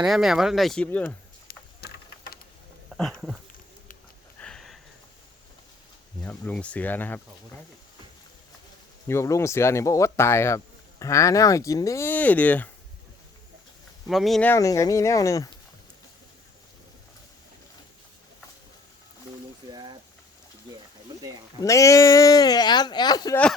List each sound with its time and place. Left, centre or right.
0.0 s speech: centre
1.5 s a sound: left
2.9 s a sound: centre
4.4 s sniff: centre
6.2 s speech: centre
9.0 s speech: centre
14.1 s speech: centre
19.7 s a sound: centre
21.6 s speech: centre